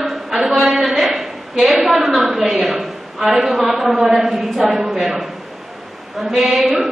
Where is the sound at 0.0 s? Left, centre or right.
Centre.